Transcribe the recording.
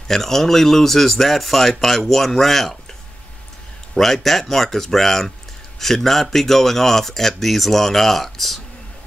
And only loses that fight by one round. Right? That Marcus Browne should not be going off at these long odds.